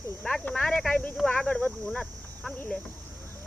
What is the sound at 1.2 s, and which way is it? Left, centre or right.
Speech, centre.